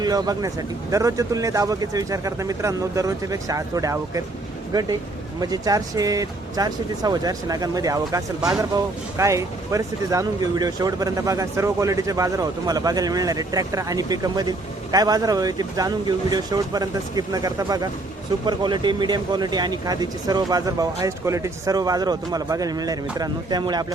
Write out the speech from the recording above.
बघण्यासाठी. दररोजच्या तुलनेत आवकेचा विचार करता मित्रांनो, दररोजच्या पेक्षा आज थोड्या आवकेत घट आहे. म्हणजे 400 400 ते 425 नागांमध्ये आवक असेल. बाजारभाव काय आहे, परिस्थिती जाणून घेऊ. व्हिडिओ शेवटपर्यंत बघा. सर्व क्वालिटीचे बाजारभाव तुम्हाला बघायला मिळणार आहे. ट्रॅक्टर आणि पिकअपमधील काय बाजारभाव आहे ते जाणून घेऊ. व्हिडिओ शेवटपर्यंत स्किप न करता बघा. Super quality, medium quality आणि खादीचे सर्व बाजारभाव, हायेस्ट क्वालिटीचे सर्व बाजारभाव तुम्हाला बघायला मिळणार आहे मित्रांनो. त्यामुळे आपल्या.